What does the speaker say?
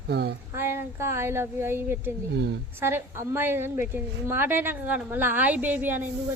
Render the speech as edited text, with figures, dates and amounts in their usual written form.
Hi అయినాక I love you అవి పెట్టింది. సరే అమ్మాయి అని పెట్టింది. మాట అయినాక కానీ మళ్ళీ హాయ్ బేబీ అని ఎందుకు?